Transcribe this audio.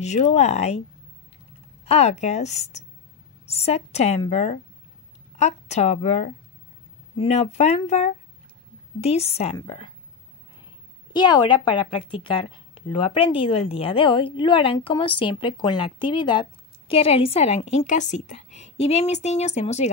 July, August, September, October, November, December. Y ahora, para practicar lo aprendido el día de hoy, lo harán como siempre con la actividad que realizarán en casita. Y bien, mis niños, hemos llegado.